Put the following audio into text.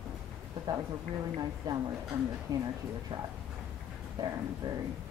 But that was a really nice downward from your canter to your trot there. I'm very